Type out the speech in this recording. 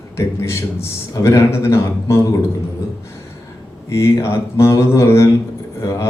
Technicians, അവരാണ് ഇതിന് ആത്മാവ് കൊടുക്കുന്നത്. ഈ ആത്മാവ് എന്ന് പറഞ്ഞാൽ ആ